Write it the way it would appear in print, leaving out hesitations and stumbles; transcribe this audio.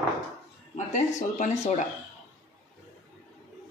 ಮತ್ತು ಸ್ವಲ್ಪನೇ ಸೋಡಾ.